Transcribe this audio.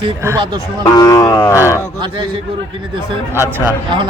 খুব আদর্শ মানুষ, হাটে এসে গরু কিনে দিয়েছে। আচ্ছা। এখন।